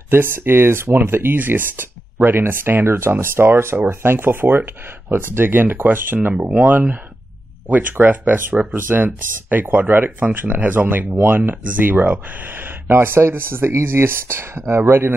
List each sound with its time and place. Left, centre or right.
0.1 s speech: right